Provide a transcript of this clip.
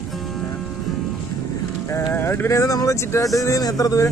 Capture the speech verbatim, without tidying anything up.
പിന്നെ ഇത് നമ്മൾ ചിറ്റാട്ടൂരിൽ നിന്ന് എത്ര ദൂരം?